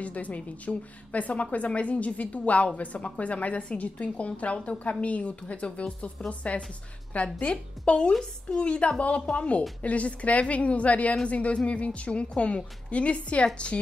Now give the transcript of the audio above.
De 2021 vai ser uma coisa mais individual, vai ser uma coisa mais assim de tu encontrar o teu caminho, tu resolver os teus processos, pra depois tu ir dar bola pro amor. Eles descrevem os arianos em 2021 como iniciativos,